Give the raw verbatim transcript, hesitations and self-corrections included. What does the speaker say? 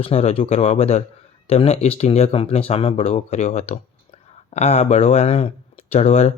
રજૂ કરવા બદલ તેમણે East India company સામે બળવો કર્યો હતો. આ બળવાને ચળવળ.